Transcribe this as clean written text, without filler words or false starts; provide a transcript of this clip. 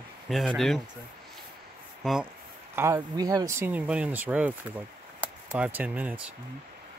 Yeah, dude. Well, we haven't seen anybody on this road for like 5-10 minutes. Mm-hmm.